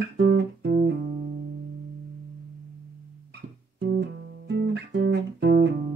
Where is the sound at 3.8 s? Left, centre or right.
Right.